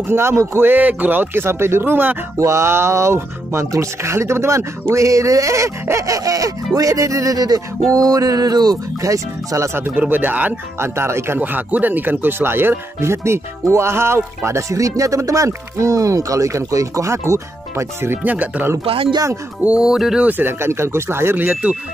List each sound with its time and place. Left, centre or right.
0.1 s speech: right
2.3 s speech: right
9.9 s speech: right
10.8 s speech: right
11.3 s speech: right
18.1 s speech: right
19.6 s music: centre
20.2 s speech: right